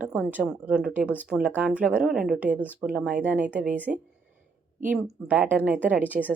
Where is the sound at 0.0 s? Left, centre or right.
Centre.